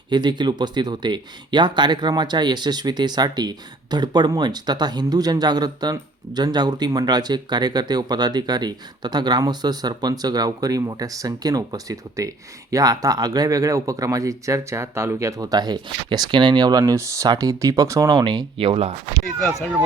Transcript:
हे देखील उपस्थित होते. या कार्यक्रमाच्या यशस्वीतेसाठी धडपड मंच तथा हिंदू जनजागृती मंडळाचे कार्यकर्ते व पदाधिकारी तथा ग्रामस्थ, सरपंच, गावकरी मोठ्या संख्येने उपस्थित होते. या आता आगळ्या वेगळ्या उपक्रमाची चर्चा तालुक्यात होत आहे. SK9 Yeola न्यूजसाठी दीपक सोनवणे, येवला. इथं.